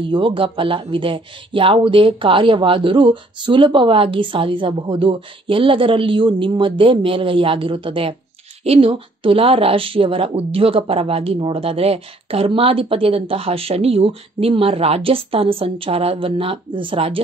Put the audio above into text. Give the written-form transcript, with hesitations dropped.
ಯೋಗ ಫಲವಿದೆ. ಯಾವುದೇ ಕಾರ್ಯವಾದರೂ ಸುಲಭವಾಗಿ ಸಾಧಿಸಬಹುದು. ಎಲ್ಲದರಲ್ಲಿಯೂ ನಿಮ್ಮದೇ ಮೇಲ್ಗೈಯಾಗಿರುತ್ತದೆ. ಇನ್ನು ತುಲಾ ರಾಶಿಯವರ ಉದ್ಯೋಗ ಪರವಾಗಿ ನೋಡೋದಾದರೆ, ಕರ್ಮಾಧಿಪತಿಯಾದಂತಹ ಶನಿಯು ನಿಮ್ಮ ರಾಜ್ಯಸ್ಥಾನ ಸಂಚಾರವನ್ನ ರಾಜ್ಯ.